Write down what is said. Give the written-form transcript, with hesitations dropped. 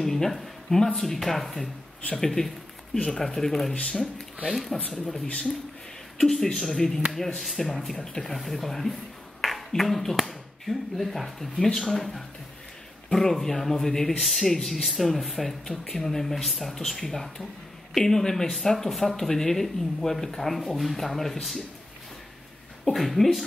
Genuina, mazzo di carte, sapete, io uso carte regolarissime, ok? Mazzo regolarissimo. Tu stesso le vedi in maniera sistematica, tutte carte regolari. Io non toccherò più le carte, mescolo le carte. Proviamo a vedere se esiste un effetto che non è mai stato spiegato e non è mai stato fatto vedere in webcam o in camera che sia. Ok, mescolo.